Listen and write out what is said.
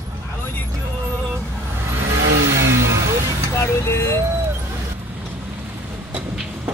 Àwọn oníkí o, oníkí bá rólé.